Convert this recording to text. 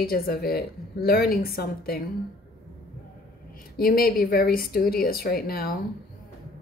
Of it, learning something. You may be very studious right now.